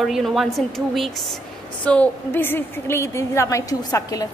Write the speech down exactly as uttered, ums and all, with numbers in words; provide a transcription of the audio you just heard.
You know, once in two weeks. So basically these are my two succulents.